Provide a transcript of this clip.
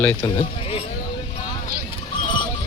అవుతున్నాయి.